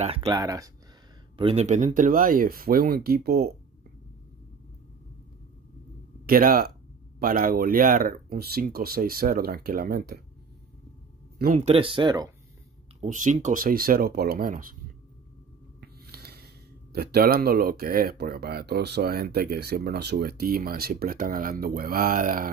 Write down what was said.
Claras. Pero Independiente del Valle fue un equipo que era para golear un 5-6-0 tranquilamente. No un 3-0, un 5-6-0 por lo menos. Te estoy hablando lo que es, porque para toda esa gente que siempre nos subestima, siempre están hablando huevadas.